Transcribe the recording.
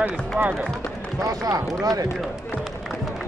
Саша, Уралик.